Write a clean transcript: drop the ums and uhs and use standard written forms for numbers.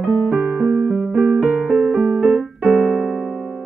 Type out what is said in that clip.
(no speech)